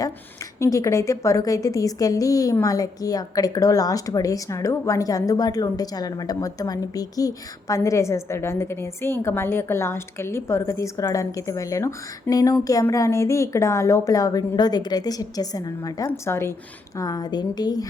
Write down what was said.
ఇంక ఇక్కడైతే పరుకైతే తీసుకెళ్ళి మా లక్కీ అక్కడెక్కడో లాస్ట్ పడేసినాడు. వానికి అందుబాటులో ఉంటే చాలన్నమాట, మొత్తం అన్ని పీకి పందిరేసేస్తాడు. అందుకనేసి ఇంకా మళ్ళీ అక్కడ లాస్ట్కి వెళ్ళి పరుక తీసుకురావడానికి అయితే వెళ్ళాను. నేను కెమెరా అనేది ఇక్కడ లోపల విండో దగ్గర అయితే సెట్ చేశాను అనమాట. సారీ, అదేంటి.